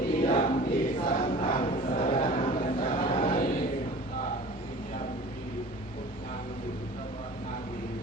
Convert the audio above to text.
Tatiyampi saṅghaṃ saraṇaṃ gacchāmi. Tatiyampi buddhaṃ saraṇaṃ